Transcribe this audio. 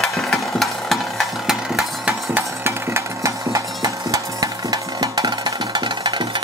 (no speech)